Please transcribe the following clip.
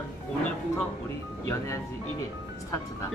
오늘부터 우리 연애한 지 1일 스타트다.